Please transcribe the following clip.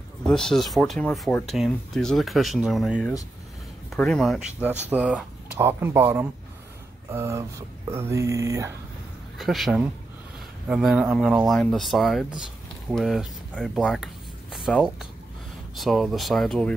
This is 14 by 14. These are the cushions I'm going to use. Pretty much that's the top and bottom of the cushion, and then I'm going to line the sides with a black felt, so the sides will be